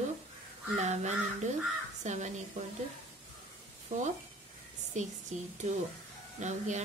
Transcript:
11 into 7 equal to 462. Now here.